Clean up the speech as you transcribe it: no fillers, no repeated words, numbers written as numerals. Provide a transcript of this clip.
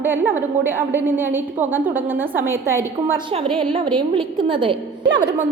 എല്ലാവരും കൂടി അവിടെ നിന്ന് എണീറ്റ് പോകാൻ തുടങ്ങുന്ന സമയത്തായിരിക്കും വർഷ അവരെ എല്ലാവരെയും വിളിക്കുന്നത്. എല്ലാവരും.